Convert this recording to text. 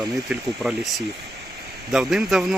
Хранительку пралісів. Давним-давно.